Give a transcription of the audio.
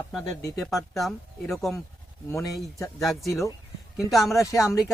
আপনাদের দিতে পারতাম, এরকম মনে ইচ্ছা জাগছিল। কিন্তু আমরা সে আমেরিকা।